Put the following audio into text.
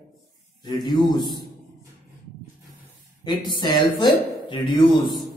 reduce, it self reduce.